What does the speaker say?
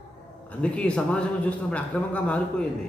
అందుకే ఈ సమాజం చూస్తున్నప్పుడు అక్రమంగా మారిపోయింది.